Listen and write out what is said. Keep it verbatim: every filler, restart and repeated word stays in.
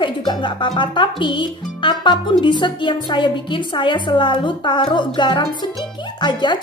Juga nggak apa-apa. Tapi apapun dessert yang saya bikin, saya selalu taruh garam sedikit aja.